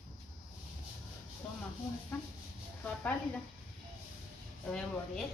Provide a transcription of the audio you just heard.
Toma, ¿cómo está? Toda pálida. Me voy a morir.